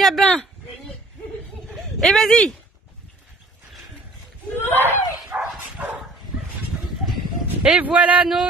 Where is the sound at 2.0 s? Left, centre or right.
Centre.